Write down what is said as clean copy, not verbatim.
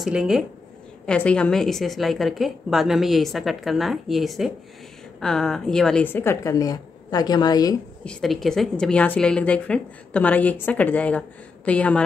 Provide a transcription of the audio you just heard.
सिलेंगे। ऐसे ही हमें इसे सिलाई करके बाद में हमें ये हिस्सा कट करना है, ये हिस्से ये वाले हिस्से कट करने हैं, ताकि हमारा ये इस तरीके से जब यहाँ सिलाई लग जाएगी फ्रेंड तो हमारा ये हिस्सा कट जाएगा। तो ये हमारा।